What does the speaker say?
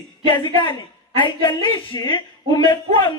Kiasi gani, haijalishi umekuwa.